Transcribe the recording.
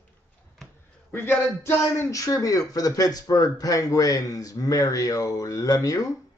We've got a diamond tribute for the Pittsburgh Penguins, Mario Lemieux.